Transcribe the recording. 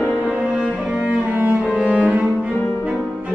(no speech)